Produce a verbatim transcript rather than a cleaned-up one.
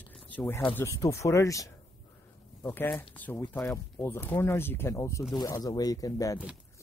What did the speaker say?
So we have those two footers. Okay, so we tie up all the corners. You can also do it other way, you can band it.